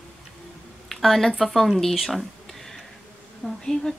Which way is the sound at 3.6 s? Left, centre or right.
Left.